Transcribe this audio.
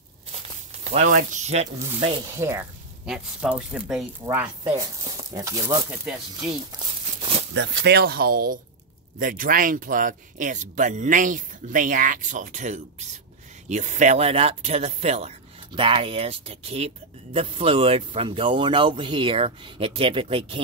Fluid shouldn't be here. It's supposed to be right there. If you look at this Jeep, the fill hole, the drain plug, is beneath the axle tubes. You fill it up to the filler. That is to keep the fluid from going over here. It typically